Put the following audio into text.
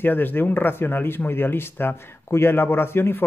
Desde un racionalismo idealista cuya elaboración y